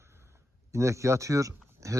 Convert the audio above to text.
İnek yatıyor.